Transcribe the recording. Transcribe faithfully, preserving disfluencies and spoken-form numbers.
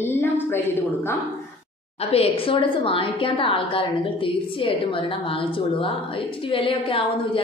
എല്ലാം സ്പ്രേ ചെയ്ത് കൊടുക്കാം. അപ്പോൾ എക്സോഡസ് വാങ്ങിക്കാത്ത ആൾക്കാരുണ്ടെങ്കിൽ തീർച്ചയായിട്ടും ഒരെണ്ണം വാങ്ങിച്ചു കൊള്ളുക. ഇച്ചിരി വിലയൊക്കെ ആവുമെന്ന് വിചാരിച്ചു.